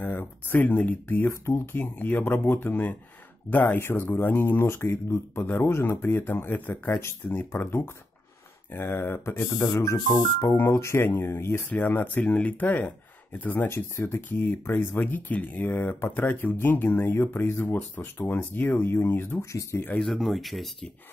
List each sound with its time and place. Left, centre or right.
0.0 s speech: left
9.5 s speech: left
10.7 s speech: left
13.7 s speech: left
20.1 s speech: centre